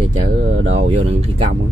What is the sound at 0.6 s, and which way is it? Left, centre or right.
Speech, right.